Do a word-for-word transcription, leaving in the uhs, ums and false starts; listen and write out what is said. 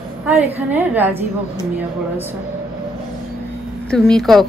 আর এখানে রাজীবও ঘুমিয়ে পড়েছে। তুমি কখন?